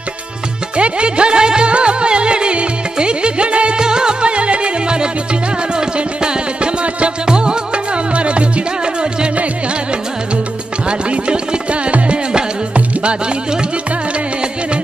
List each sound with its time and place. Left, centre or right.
0.7 s music: right
3.7 s music: right
4.3 s music: right
10.9 s music: right